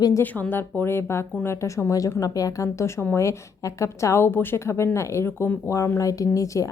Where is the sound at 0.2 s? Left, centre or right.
Left.